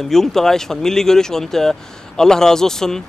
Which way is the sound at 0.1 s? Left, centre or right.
Centre.